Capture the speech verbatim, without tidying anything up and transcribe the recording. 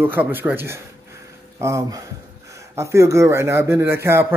A couple of stretches. Um, I feel good right now. I've been to that chiropractor.